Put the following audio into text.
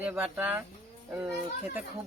বাটা খেতে খুব।